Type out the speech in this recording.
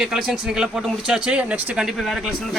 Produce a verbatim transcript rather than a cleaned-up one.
Collections நீங்கள் போட்டு முடிச்சாச்சு. நெக்ஸ்ட் கண்டிப்பாக வேறு கலெக்ஷன்.